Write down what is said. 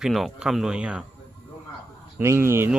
พี่น้อง พำหน่วยงาม นี่